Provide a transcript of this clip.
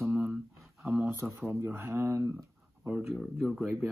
Summon a monster from your hand or your graveyard.